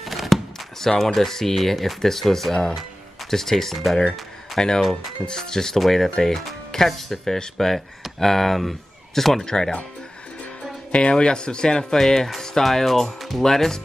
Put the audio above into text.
So I wanted to see if this was just tasted better. I know it's just the way that they catch the fish, but just wanted to try it out. And we got some Santa Fe style lettuce.